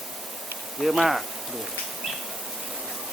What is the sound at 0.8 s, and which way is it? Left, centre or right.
Speech, centre.